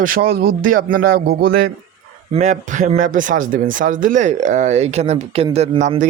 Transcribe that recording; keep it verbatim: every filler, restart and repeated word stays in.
সহজ বুদ্ধি, আপনারা গুগলে ম্যাপ ম্যাপে সার্চ দেবেন। সার্চ দিলে এইখানে কেন্দ্রের নাম দিয়ে।